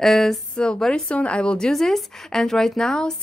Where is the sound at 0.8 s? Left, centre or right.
Left.